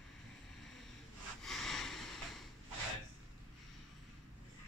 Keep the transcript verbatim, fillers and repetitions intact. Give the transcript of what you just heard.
Nice.